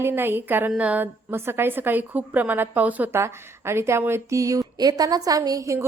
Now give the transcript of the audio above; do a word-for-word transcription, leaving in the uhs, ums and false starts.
नाही, कारण अ, मग सकाळी सकाळी खूप प्रमाणात पाऊस होता आणि त्यामुळे ती येऊ येतानाच आम्ही हिंगोली.